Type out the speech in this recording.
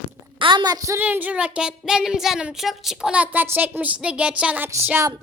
Ama turuncu roket, benim canım çok çikolata çekmişti geçen akşam.